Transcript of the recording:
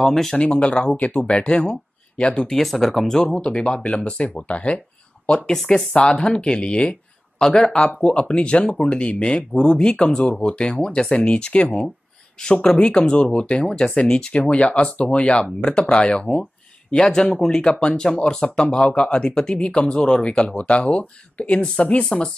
भाव में शनि मंगल राहु केतु बैठे हों या द्वितीय अगर कमजोर हो तो विवाह विलंब से होता है। और इसके साधन के लिए अगर आपको अपनी जन्म कुंडली में गुरु भी कमजोर होते हों, जैसे नीच के हों, शुक्र भी कमजोर होते हों, जैसे नीच के हों या अस्त हों या मृतप्राय हों, या जन्म कुंडली का पंचम और सप्तम भाव का अधिपति भी कमजोर और विकल होता हो, तो इन सभी समस्या।